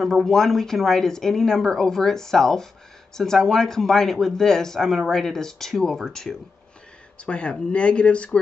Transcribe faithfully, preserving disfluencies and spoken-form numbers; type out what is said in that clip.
Remember, one we can write as any number over itself. Since I want to combine it with this, I'm going to write it as two over two. So I have negative square